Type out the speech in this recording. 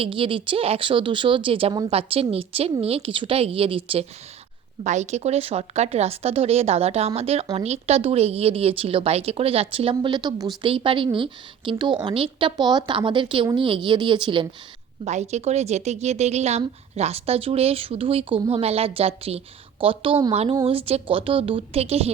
এগিয়ে দিচ্ছে, 100-200 যে যেমন পাচ্ছে নিচ্ছে, নিয়ে কিছুটা এগিয়ে দিচ্ছে। বাইকে করে শর্টকাট রাস্তা ধরে দাদাটা আমাদের অনেকটা দূর এগিয়ে দিয়েছিল। বাইকে করে যাচ্ছিলাম বলে তো বুঝতেই পারিনি, কিন্তু অনেকটা পথ আমাদেরকে উনি এগিয়ে দিয়েছিলেন। বাইকে করে যেতে গিয়ে দেখলাম রাস্তা জুড়ে শুধুই কুম্ভ মেলার যাত্রী। কত মানুষ যে কত দূর থেকে।